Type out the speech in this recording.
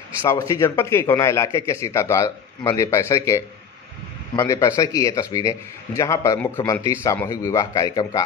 श्रावस्ती जनपद के इकौना इलाके के सीताद्वार मंदिर परिसर की ये तस्वीरें, जहां पर मुख्यमंत्री सामूहिक विवाह कार्यक्रम का